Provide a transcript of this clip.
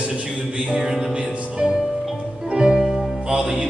That you would be here in the midst, Lord. Father, you